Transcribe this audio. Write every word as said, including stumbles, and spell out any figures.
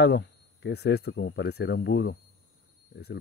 ¿Qué es esto? Como pareciera embudo. Es el